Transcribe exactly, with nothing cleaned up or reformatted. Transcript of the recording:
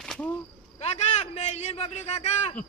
કાકા, મેં એલિયન પકડ્યું કાકા.